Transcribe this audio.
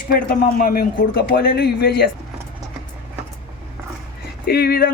పెడతామమ్మా మేము కుడక పోలేలు ఇవే చేస్తాం. ఈ విధంగా.